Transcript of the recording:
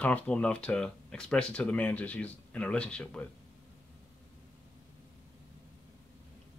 Comfortable enough to express it to the man that she's in a relationship with.